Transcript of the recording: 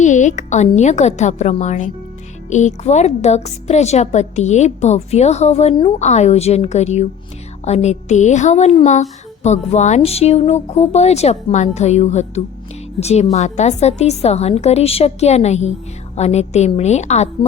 એક અન્ય કથા પ્રમાણે એકવાર દક્ષ પ્રજાપતિએ ભવ્ય હવનનું આયોજન કર્યું અને તે હવનમાં ભગવાન શિવનું ખૂબ જ અપમાન થયું હતું, જે માતા સતી સહન કરી શક્યા નહીં અને તેમણે આત્મ